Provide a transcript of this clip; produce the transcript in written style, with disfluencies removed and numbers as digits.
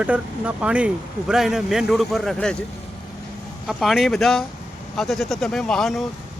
ગટરના પાણી ઉભરાઈને main road ઉપર રખડે છે. આ પાણી બધા આવતા જતા તમે વાહનો.